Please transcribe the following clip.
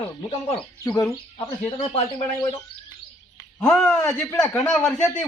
હું કામ કરો? શું કરું? આપણે ખેતરમાં પાર્ટી બનાવી હોય તો? હા, જે પેલા ઘણા વર્ષેથી.